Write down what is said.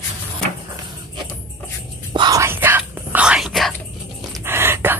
Oh my god, oh my god.